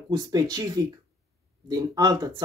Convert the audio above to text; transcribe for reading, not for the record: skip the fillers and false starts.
Cu specific din altă țară.